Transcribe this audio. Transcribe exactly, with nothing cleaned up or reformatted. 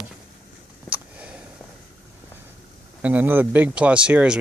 And another big plus here is